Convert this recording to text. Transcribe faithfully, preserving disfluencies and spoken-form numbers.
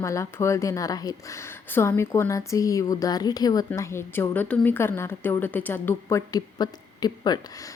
तुम्हाला फळ देणार आहेत. स्वामी कोणाचीही उदारी ठेवत नाही. जेवढं तुम्ही करणार तेवढं त्याच्या दुप्पट, तिप्पट, टिप्पट.